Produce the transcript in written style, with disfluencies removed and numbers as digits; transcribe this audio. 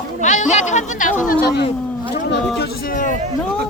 아, 여기 아직 한 분 남으셨네. 조금만 비켜주세요. 너무.